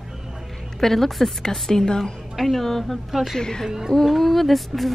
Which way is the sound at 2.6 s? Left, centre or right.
Centre.